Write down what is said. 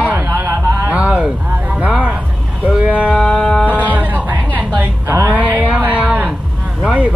Rồi. Ừ đó, tôi Có khoảng anh Tiền. Còn hai á, phải không? Nói với.